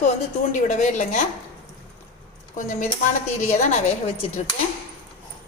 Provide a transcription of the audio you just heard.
இப்போ வந்து தூண்டி விடவே இல்லைங்க. கொஞ்சம் மிதமான தீலியை தான் நான் வேக வச்சிட்ருக்கேன்.